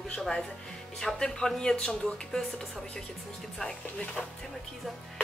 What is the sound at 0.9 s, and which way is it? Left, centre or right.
A woman's voice, centre.